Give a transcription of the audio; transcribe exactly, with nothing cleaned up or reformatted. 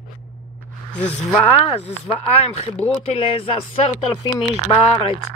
זה זוועה, זה זוועה, הם חיברו אותי לאיזה עשרת אלפים איש בארץ.